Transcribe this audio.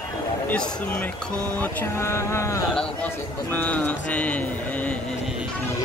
इसमें खो जाना है।